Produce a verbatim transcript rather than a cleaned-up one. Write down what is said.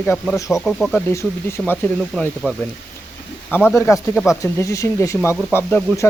আপনারা সকল প্রকার দেশি ও বিদেশি মাছের রেণুপোনা নিতে পারবেন। আমাদের কাছ থেকে পাচ্ছেন দেশি শিং, দেশি মাগুর, পাবদা, গুলশা।